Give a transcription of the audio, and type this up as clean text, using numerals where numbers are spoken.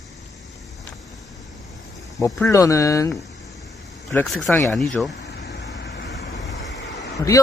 머플러는 블랙 색상이 아니죠. Rear.